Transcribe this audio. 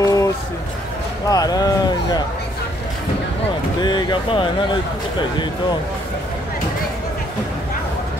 Doce, laranja, manteiga, banana de tudo quanto é jeito, ó.